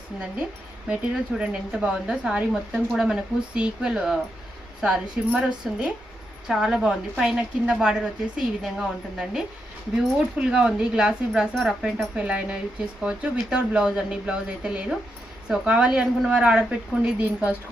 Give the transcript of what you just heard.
వస్తుందండి. మెటీరియల్ చూడండి ఎంత బాగుందో. సారీ మొత్తం కూడా మనకు sequel, sorry, shimmer వస్తుంది. చాలా బాగుంది. పైన కింద బార్డర్ వచ్చేసి ఈ విధంగా ఉంటుందండి. బ్యూటిఫుల్గా ఉంది. Glossy brasso, rough and tough ఎలా అయినా యూజ్ చేసుకోవచ్చు. వితౌట్ బ్లౌజ్ అండి, బ్లౌజ్ అయితే లేదు. సో కావాలి అనుకున్న వారు ఆర్డర్ పెట్టుకోండి. దీని కాస్ట్.